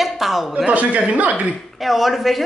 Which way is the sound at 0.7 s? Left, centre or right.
Right.